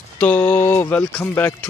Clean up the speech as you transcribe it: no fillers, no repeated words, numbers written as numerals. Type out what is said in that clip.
तो welcome back to.